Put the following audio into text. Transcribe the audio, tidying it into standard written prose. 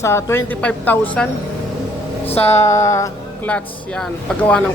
Sa 25,000 sa clutch yan, paggawa ng